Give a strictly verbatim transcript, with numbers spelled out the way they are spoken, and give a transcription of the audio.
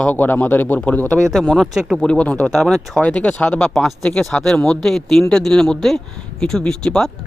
লোহাগড়া, মাদারীপুর, ফরিদপুর। তবে এতে মনে হচ্ছে একটু পরিবর্তন হতে পারে। তার মানে ছয় থেকে সাত বা পাঁচ থেকে সাতের মধ্যে, এই তিনটে দিনের মধ্যে কিছু বৃষ্টিপাত।